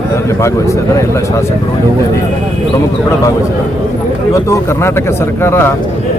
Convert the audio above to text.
ಅದರಲ್ಲಿ ಭಾಗವಹಿಸಿದ್ದಾರೆ. ಎಲ್ಲ ಶಾಸಕರು, ಇತ್ಯಾದಿ ಪ್ರಮುಖರು ಕೂಡ ಭಾಗವಹಿಸಿದ್ದಾರೆ. ಇವತ್ತು ಕರ್ನಾಟಕ ಸರ್ಕಾರ.